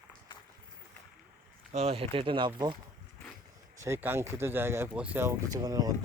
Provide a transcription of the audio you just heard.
হেঁটে হেঁটে নামবো, সেই কাঙ্ক্ষিত জায়গায় পৌঁছে যাবো কিছুক্ষণের মধ্যে।